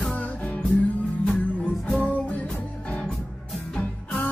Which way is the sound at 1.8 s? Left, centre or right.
Centre.